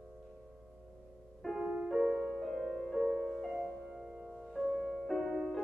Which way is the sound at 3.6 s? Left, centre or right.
Centre.